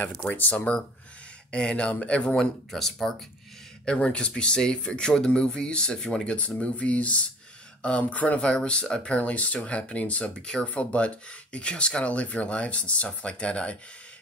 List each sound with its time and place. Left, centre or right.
0.3 s speech: left
1.5 s speech: left
2.3 s speech: centre
3.8 s speech: centre
6.3 s speech: left
8.5 s speech: centre
12.0 s speech: left